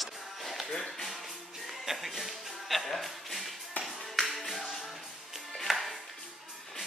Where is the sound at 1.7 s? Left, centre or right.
Centre.